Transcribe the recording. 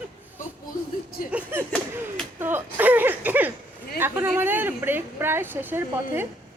তো এখন আমাদের ব্রেক প্রায় শেষের পথে।